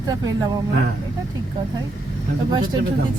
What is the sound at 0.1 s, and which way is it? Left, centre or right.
Speech, centre.